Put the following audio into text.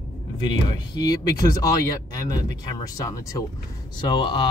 Video here because, oh yep, and the camera's starting to tilt. So.